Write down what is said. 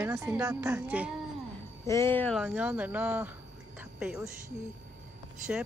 Nó xin đa ta chị. Ê là nhau nữa nó thập bể oxy. Sẽ.